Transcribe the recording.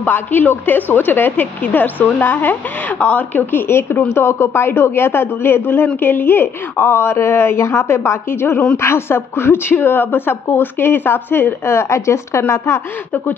बाकी लोग थे सोच रहे थे किधर सोना है, और क्योंकि एक रूम तो ऑक्यूपाइड हो गया था दूल्हे दुल्हन के लिए, और यहाँ पे बाकी जो रूम था सब कुछ अब सबको उसके हिसाब से एडजस्ट करना था। तो कुछ।